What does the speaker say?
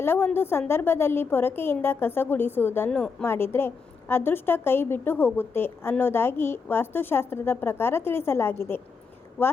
ಕೆಲವೊಂದು ಸಂದರ್ಭದಲ್ಲಿ ಪೊರಕೆಯಿಂದ ಕಸ ಗುಡಿಸುವುದನ್ನು ಮಾಡಿದ್ರೆ ಅದೃಷ್ಟ ಕೈ ಬಿಟ್ಟು ಹೋಗುತ್ತೆ ಅನ್ನೋದಾಗಿ ವಾಸ್ತುಶಾಸ್ತ್ರದ ಪ್ರಕಾರ ತಿಳಿಸಲಾಗಿದೆ.